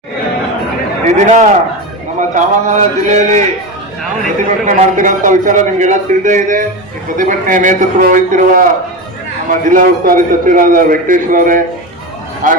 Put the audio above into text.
ಈ ದಿನ ನಮ್ಮ ಚಾಮರಾಜನಗರ ಜಿಲ್ಲೆಯಲ್ಲಿ ಪ್ರತಿಭಟನೆ ಮಾಡ್ತಿರೋಂಥ ವಿಚಾರ ನಿಮಗೆಲ್ಲ ತಿಳಿದೇ ಇದೆ. ಈ ಪ್ರತಿಭಟನೆಯ ನೇತೃತ್ವ ವಹಿಸಿರುವ ನಮ್ಮ ಜಿಲ್ಲಾ ಉಸ್ತುವಾರಿ ಸಚಿವರಾದ ವೆಂಕಟೇಶ್ವರವರೇ.